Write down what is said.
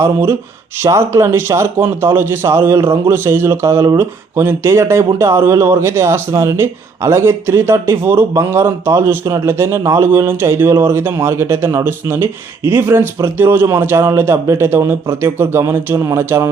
ఆర్మూరు. షార్క్లు అండి, shark one తాలు వచ్చేసి 6000, రంగులు సైజులు కాగలడు. కొంచెం తేజ టైప్ ఉంటే 6000 వరకు అయితే వేస్తున్నారండి. అలాగే 334 బంగారం తాలు చూసుకున్నట్లయితే 4000 నుంచి 5000 వరకు అయితే మార్కెట్ అయితే నడుస్తుందండి. ఇది ఫ్రెండ్స్, ప్రతిరోజు మన ఛానల్లో అయితే అప్డేట్ అయితే ఉంది. ప్రతి ఒక్కరు గమనించుకుని మన ఛానల్.